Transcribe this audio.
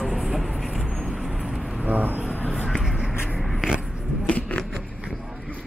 啊。